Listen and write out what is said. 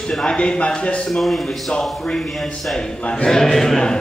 And I gave my testimony, and we saw three men saved last night.